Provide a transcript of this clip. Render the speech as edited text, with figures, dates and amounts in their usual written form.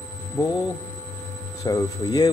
Ball. So for here.